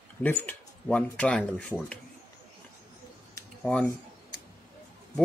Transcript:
Lift one triangle fold. On both